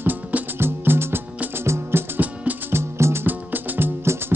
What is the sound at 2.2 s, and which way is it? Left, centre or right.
Music, right.